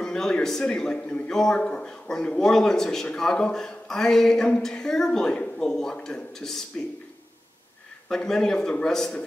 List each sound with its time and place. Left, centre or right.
0.0 s a man's voice: centre
8.1 s a man's voice: centre